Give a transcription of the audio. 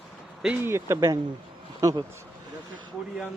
এই একটা ব্যাং। কোরিয়ান।